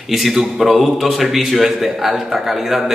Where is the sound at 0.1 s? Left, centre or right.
Centre.